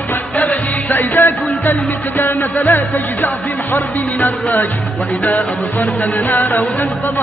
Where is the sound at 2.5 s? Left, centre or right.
Left.